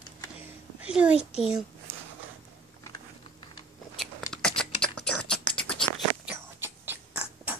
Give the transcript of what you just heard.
What do I do?